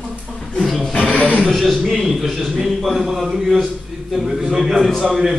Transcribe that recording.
Urząd, ale to się zmieni, potem, bo na drugi raz ten robiony cały remont.